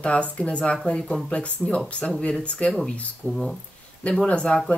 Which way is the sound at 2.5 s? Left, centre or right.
Centre.